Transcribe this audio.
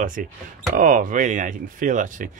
Oh, really nice. You can feel actually.